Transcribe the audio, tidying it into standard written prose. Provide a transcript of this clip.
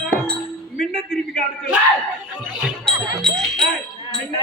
முன்ன திரும்பி காட்டு. முன்ன.